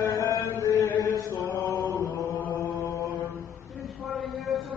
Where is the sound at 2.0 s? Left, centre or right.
Left.